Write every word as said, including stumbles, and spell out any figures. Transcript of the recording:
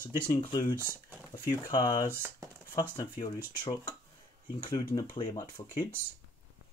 So this includes a few cars, Fast and Furious truck, including a playmat for kids.